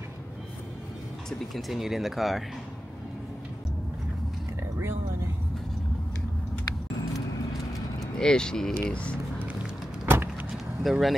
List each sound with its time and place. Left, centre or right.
1.5 s speech: centre
8.2 s speech: centre
10.0 s vehicle: right
10.5 s vehicle: centre